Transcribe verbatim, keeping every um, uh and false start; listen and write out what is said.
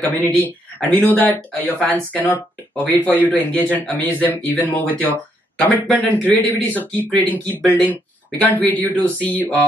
Community. And we know that uh, your fans cannot wait for you to engage and amaze them even more with your commitment and creativity. So keep creating, keep building. We can't wait you to see uh,